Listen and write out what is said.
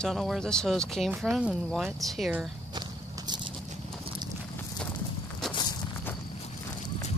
Don't know where this hose came from and why it's here.